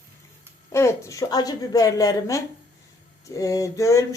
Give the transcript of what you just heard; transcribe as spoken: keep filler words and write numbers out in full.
Evet, şu acı biberlerimi e, dövülmüş.